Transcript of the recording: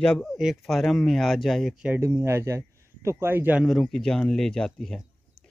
जब एक फार्म में आ जाए, एक शेड में आ जाए तो कई जानवरों की जान ले जाती है।